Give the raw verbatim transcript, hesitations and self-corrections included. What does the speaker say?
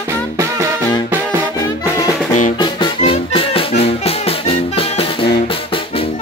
(no speech)